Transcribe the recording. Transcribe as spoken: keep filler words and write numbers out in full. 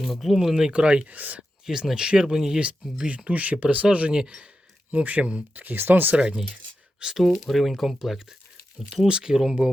Надломлений край, є надщерблені, є більш дужче присаджені. Ну, в общем, такий стан середній. сто гривень комплект. Плоский, ромбо.